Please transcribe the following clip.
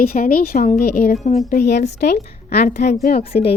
শাড়ি, সঙ্গে এরকম একটা হেয়ার স্টাইল, আর থাকবে অক্সিডাইজ।